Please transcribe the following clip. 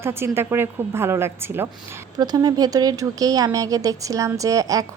চিন্তা করে খুব ভালো লাগছিল। প্রথমে ভেতরে ঢুকেই আমি আগে দেখছিলাম যে এখন।